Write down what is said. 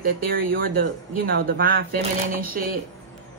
That they're your, you know, divine feminine and shit.